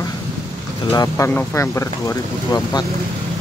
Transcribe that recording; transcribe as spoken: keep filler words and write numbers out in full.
delapan November dua ribu dua puluh empat.